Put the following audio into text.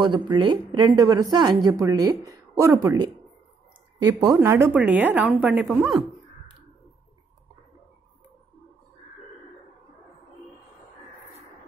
9 புள்ளி, 2 வரிசை 5 புள்ளி, 1 புள்ளி. இப்போது நடுப்புள்ளியை ரவுண்ட் பண்ணிப்போமா?